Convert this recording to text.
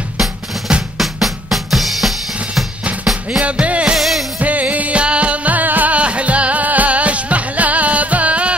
يا بنتي يا محلاش محلى.